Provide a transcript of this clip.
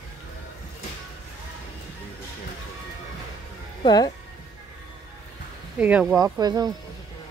What? You gonna walk with them?